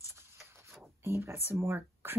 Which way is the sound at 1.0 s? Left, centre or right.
Right.